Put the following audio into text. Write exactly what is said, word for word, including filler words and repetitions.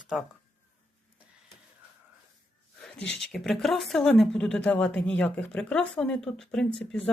Так. Трішечки прикрасила, не буду додавати ніяких прикрас, вони тут, в принципі,